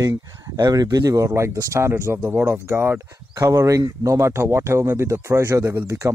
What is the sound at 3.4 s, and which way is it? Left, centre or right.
Speech, right.